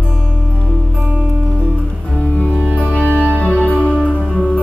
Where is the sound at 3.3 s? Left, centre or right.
Left.